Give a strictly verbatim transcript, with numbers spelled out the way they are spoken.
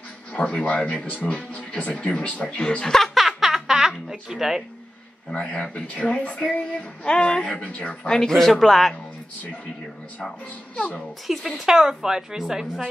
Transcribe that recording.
Partly why I made this move is because I do respect you as much. Okie doke. And I have been terrified. Did I scare you? Uh, I have been terrified. Only because you're black. My own safety here in this house. Oh, so he's been terrified for his own safety.